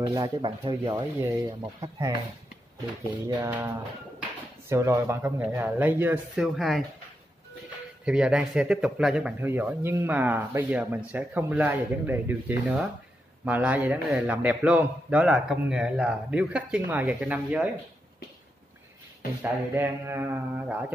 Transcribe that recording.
Là các bạn theo dõi về một khách hàng điều trị sẹo lồi bằng công nghệ là laser CO2. Thì bây giờ đang sẽ tiếp tục like cho các bạn theo dõi, nhưng mà bây giờ mình sẽ không like về vấn đề điều trị nữa mà like về vấn đề làm đẹp luôn. Đó là công nghệ là điêu khắc chân mày dành cho nam giới. Hiện tại thì đang ở trong.